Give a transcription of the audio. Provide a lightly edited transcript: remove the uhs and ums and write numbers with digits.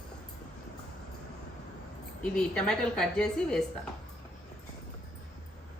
ఇవి టమాటాలు కట్ చేసి వేస్తా.